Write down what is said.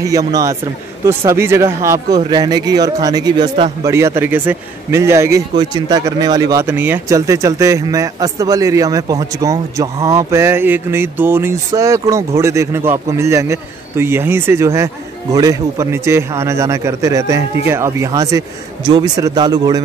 यमुना आश्रम। तो सभी जगह आपको रहने की और खाने की व्यवस्था बढ़िया तरीके से मिल जाएगी, कोई चिंता करने वाली बात नहीं है। चलते चलते मैं अस्तबल एरिया में पहुंच चुका हूं, जहां पे एक नहीं दो नहीं सैकड़ों घोड़े देखने को आपको मिल जाएंगे। तो यहीं से जो है घोड़े ऊपर नीचे आना जाना करते रहते हैं, ठीक है। अब यहाँ से जो भी श्रद्धालु घोड़े